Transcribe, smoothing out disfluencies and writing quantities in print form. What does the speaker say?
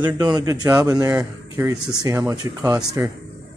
They're doing a good job in there. Curious to see how much it cost her.